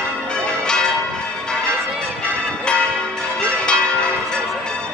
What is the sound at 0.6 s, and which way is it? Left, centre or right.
Change ringing, centre.